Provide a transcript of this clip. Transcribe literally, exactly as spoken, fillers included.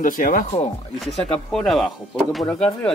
Hacia abajo y se saca por abajo, porque por acá arriba.